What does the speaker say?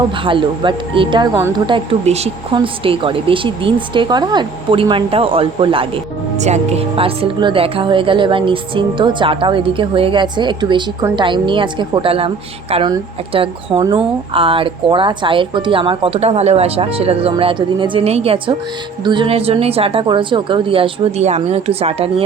ভালো, বাট এটার গন্ধটা একটু বেশিক্ষণ স্টে করে, বেশি দিন স্টে করে, আর পরিমাণটাও অল্প লাগে। যাকগে, পার্সেলগুলো দেখা হয়ে গেল, এবার নিশ্চিন্ত। চাটাও এদিকে হয়ে গেছে। একটু বেশিক্ষণ টাইম নিয়ে আজকে ফোটালাম, কারণ একটা ঘন আর কড়া চায়ের প্রতি আমার কতটা ভালোবাসা সেটা তো তোমরা এতদিনে জেনেই গেছো। দুজনের জন্যই চাটা করেছি, ওকেও দিয়ে আসবো, দিয়ে আমিও একটু চাটা নিয়ে।